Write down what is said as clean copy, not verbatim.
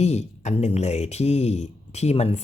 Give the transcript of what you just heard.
อันหนึ่งเลยที่มัน